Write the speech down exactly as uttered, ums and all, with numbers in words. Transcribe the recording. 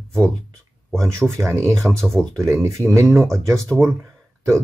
فولت، وهنشوف يعني إيه خمسة فولت لأن في منه adjustable.